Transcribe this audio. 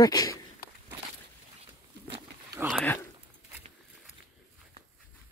Rick. Oh yeah.